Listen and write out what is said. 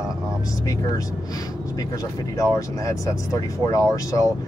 Speakers are $50 and the headset's $34. So.